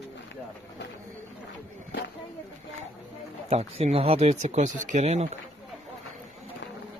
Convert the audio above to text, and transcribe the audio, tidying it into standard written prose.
Так, всім нагадую, це Косівський ринок.